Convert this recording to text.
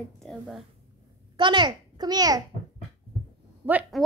Gunner, come here. What?